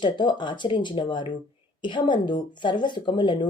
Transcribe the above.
ఆచరించిన వారు ఇహమందు సర్వసుఖములను.